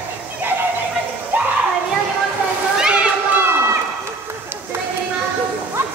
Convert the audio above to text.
はい、宮城もう一回、締め切ります。